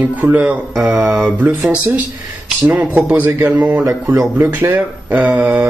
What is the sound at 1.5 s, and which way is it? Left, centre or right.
Speech, right.